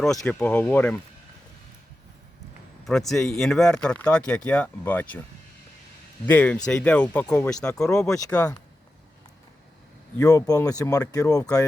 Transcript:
Трошки поговоримо про цей інвертор так, як я бачу. Дивимося, йде упаковочна коробочка. Його повністю маркировка.